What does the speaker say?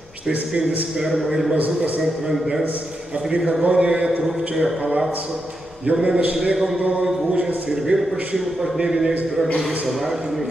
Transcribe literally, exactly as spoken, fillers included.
Štai spindi sperma ir mazutas ant vandens, aplink agonijoje trūkčioja palaco, jauna našlė gondoloj gūžiasi ir virpa šilko nėriniais drabužį sonatininkai.